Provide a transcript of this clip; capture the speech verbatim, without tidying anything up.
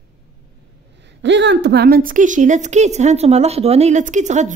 غير غنطبع ما نتكيش. الا تكيت ها نتوما لاحظوا أنا الا تكيت.